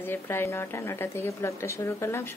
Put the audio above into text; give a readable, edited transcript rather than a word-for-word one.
প্রায় 9টা থেকে ব্লগটা শুরু করলাম।